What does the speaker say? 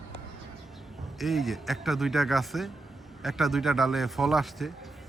এই যে একটা দুইটা গাছে একটা দুইটা ডালে ফল আসছে।